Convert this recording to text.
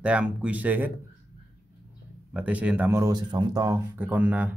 Tem QC hết. Và TC8 Euro sẽ phóng to cái con.